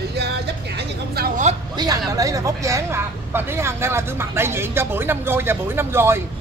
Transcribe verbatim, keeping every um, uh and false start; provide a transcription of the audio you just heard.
Bị vấp ngã nhưng không sao hết. Thúy Hằng đã lấy là vóc dáng à. Và Thúy Hằng đang là gương mặt đại diện cho bưởi năm rồi và bưởi năm rồi.